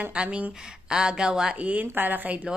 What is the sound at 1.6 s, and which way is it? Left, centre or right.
Speech, right.